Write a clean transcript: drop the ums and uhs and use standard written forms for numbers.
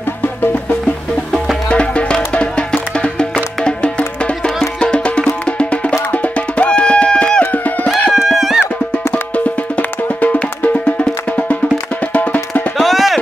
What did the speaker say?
Давай!